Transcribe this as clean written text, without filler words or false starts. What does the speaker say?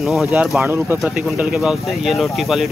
9092 रुपये प्रति क्विंटल के भाव से। ये लोट की क्वालिटी।